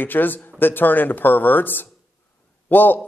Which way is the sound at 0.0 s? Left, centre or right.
Left.